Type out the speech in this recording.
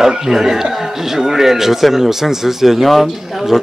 Zuv tej me nyuam xeeb ntxwv ces nyob.